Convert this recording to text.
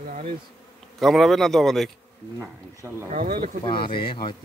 কামড়াবে না তো আমাদের? না ইনশাআল্লাহ। পারে হয়তো।